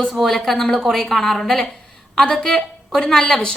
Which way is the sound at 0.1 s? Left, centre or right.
Centre.